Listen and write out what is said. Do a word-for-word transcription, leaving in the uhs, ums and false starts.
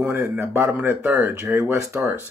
Going in the bottom of that third, Jerry West starts.